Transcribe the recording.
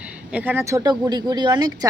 এখানে ছোট গুড়ি গুড়ি অনেক।